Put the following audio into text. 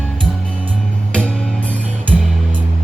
(no speech)